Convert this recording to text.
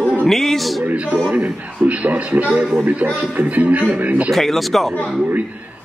Knees. Where he's going and whose thoughts must therefore be thoughts of confusion and anxiety. Okay, let's go. And worry.